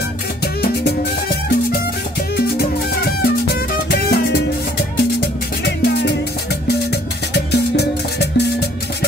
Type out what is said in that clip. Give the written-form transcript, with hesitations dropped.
(no speech)